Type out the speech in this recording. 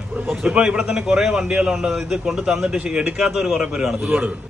ഇപ്പൊ ഇവിടെ തന്നെ കുറെ വണ്ടികളുണ്ട്. ഇത് കൊണ്ട് തന്നിട്ട് എടുക്കാത്തവർ കുറെ പേര് കാണത്തില്ല. ഒരുപാട് പേരുണ്ട്.